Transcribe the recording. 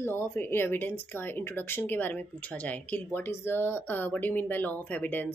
Law of evidence का introduction के बारे में पूछा जाए कि what do you mean by law of evidence.